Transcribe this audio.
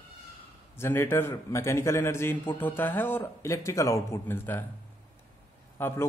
Generator mechanical energy input होता है और इलेक्ट्रिकल आउटपुट मिलता है। आप लोग।